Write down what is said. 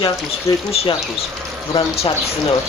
Yapmış, büyütmüş, yapmış. Buranın çatısını.